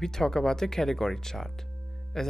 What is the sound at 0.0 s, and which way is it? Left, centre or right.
Speech, centre.